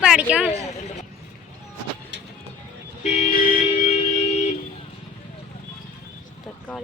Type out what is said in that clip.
அடிக்கும். தக்காளி.